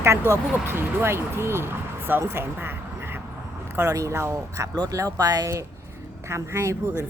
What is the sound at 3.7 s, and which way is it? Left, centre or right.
Speech, right.